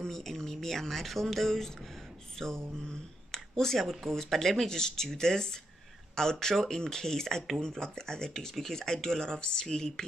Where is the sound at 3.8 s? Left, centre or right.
Centre.